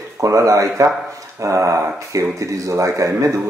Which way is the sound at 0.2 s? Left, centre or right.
Right.